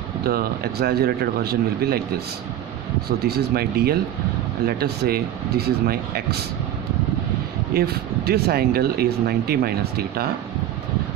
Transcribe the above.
The exaggerated version will be like this. So this is my dl, and let us say this is my x. If this angle is 90 minus theta,